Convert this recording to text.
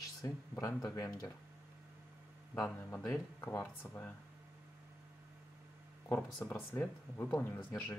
Часы бренда Wenger. Данная модель кварцевая. Корпус и браслет выполнены из нержавеющей.